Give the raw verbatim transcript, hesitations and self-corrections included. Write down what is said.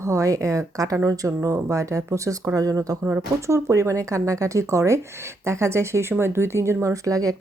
হয় কাটানোর জন্য বা এটা প্রসেস করার জন্য, তখন ওরা প্রচুর পরিমাণে কান্নাকাটি করে। দেখা যায় সেই সময় দুই তিনজন মানুষ লাগে।